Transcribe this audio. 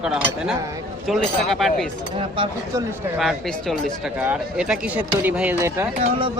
করা হয়, তাই না? 40 টাকা পার পিস। হ্যাঁ, পার পিস 40 টাকা। পার পিস 40 টাকা। আর এটা কিসের তৈরি ভাই? এটা হলো।